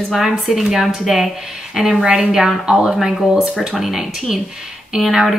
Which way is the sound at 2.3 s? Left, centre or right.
Centre.